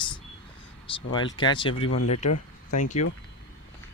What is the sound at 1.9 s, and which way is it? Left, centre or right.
Speech, left.